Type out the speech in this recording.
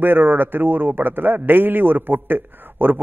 குபேரரோட திருவுருவ படத்தில் டெய்லி ஒரு பொட்டு, ஒரு